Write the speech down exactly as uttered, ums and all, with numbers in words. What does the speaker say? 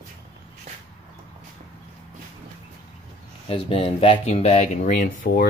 Has been vacuum bagged and reinforced.